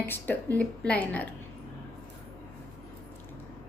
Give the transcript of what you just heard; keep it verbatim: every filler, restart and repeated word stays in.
Next lip liner.